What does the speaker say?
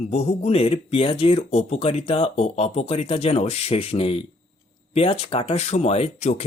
বহুগুণের পেঁয়াজের উপকারিতা ও অপকারিতা যেন শেষ নেই। পেঁয়াজ কাটার সময় চোখে।